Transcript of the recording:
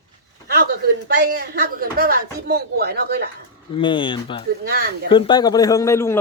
เฮาก็ขึ้นไป เฮาก็ขึ้นไปหว่าง 10 โมงกว่าเนาะ เคยล่ะ แม่นป้า ขึ้นงานก็ ขึ้นไปก็บ่ได้เฮิงได้ลุง